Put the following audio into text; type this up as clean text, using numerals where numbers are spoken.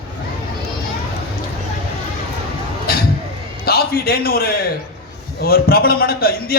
Coffee டேன்னு ஒரு பிரபலமான இந்திய.